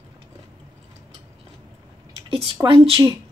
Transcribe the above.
It's crunchy.